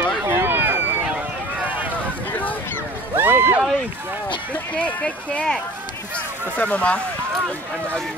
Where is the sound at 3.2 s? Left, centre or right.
Right.